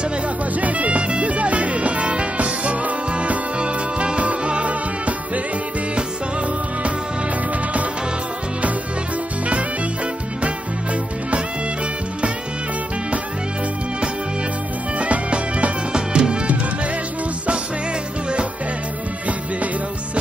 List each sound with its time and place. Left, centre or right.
0.6 s music: right
15.0 s music: right